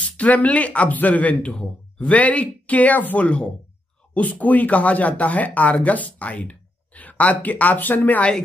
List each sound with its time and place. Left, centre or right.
0.2 s speech: left